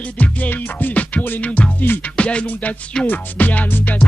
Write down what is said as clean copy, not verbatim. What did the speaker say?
Des vieilles hippies. Pour les noms d'ici, y'a inondation, ni inondation.